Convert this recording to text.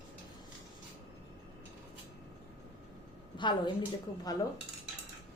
ভালো, এমনিতে খুব ভালো।